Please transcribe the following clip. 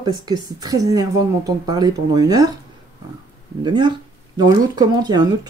Parce que c'est très énervant de m'entendre parler pendant une heure, enfin, une demi-heure. Dans l'autre commande, il y a un autre